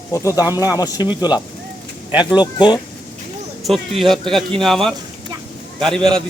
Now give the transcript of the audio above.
কত দাম না, আমার সীমিত লাভ। 1,36,000 টাকা কিনা আমার, গাড়ি ভাড়া।